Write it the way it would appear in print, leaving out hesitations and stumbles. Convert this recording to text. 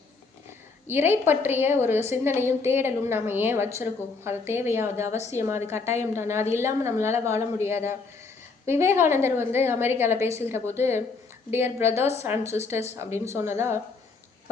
இறை பற்றிய ஒரு சிந்தனையும் தேடலும் நாம் ஏன் வச்சுருக்கோம்? அது தேவையா? அது அவசியமா? அது கட்டாயம் தானே? அது இல்லாமல் நம்மளால் வாழ முடியாதா? விவேகானந்தர் வந்து அமெரிக்காவில் பேசுகிற போது dear brothers and sisters அப்படின்னு சொன்னதா.